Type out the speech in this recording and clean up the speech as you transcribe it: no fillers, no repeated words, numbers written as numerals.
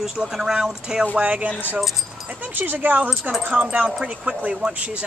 Looking around with the tail wagging, so I think she's a gal who's going to calm down pretty quickly once she's